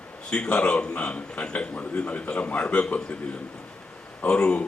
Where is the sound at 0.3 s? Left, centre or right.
Left.